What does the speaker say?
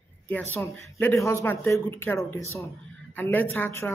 Their son. Let the husband take good care of the son and let her travel.